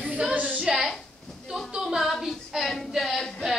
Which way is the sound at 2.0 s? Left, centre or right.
Centre.